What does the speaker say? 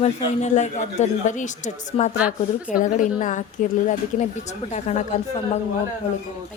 ಆಮೇಲೆ ಫೈನಲ್ ಆಗಿ ಅದನ್ನು ಬರೀ ಸ್ಟಡ್ಸ್ ಮಾತ್ರ ಹಾಕಿದ್ರು, ಕೆಳಗಡೆ ಇನ್ನೂ ಹಾಕಿರಲಿಲ್ಲ. ಅದಕ್ಕೆ ಬಿಚ್ಬಿಟ್ಟು ಹಾಕೋಣ, ಕನ್ಫರ್ಮಾಗಿ ನೋಡ್ಕೊಳ್ಳಿ ಕರೆಕ್ಟಾಗಿ.